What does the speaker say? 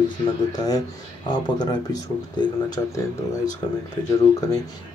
देता है। आप अगर एपिसोड देखना चाहते हैं तो गाइस कमेंट पे ज़रूर करें।